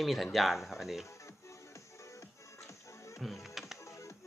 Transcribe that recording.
มีสัญญาณนะครับ อันนี้